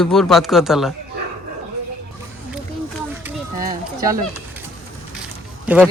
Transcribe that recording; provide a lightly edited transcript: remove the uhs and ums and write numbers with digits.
পাতকুয়াতলা। হ্যাঁ চলো। এবার।